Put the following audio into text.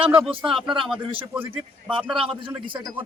আমরা বুঝতাম আপনারা আমাদের বিষয়ে পজিটিভ বা আপনারা আমাদের জন্য কিছু একটা।